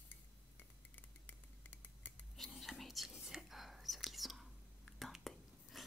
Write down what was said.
Je n'ai jamais utilisé ceux qui sont teintés.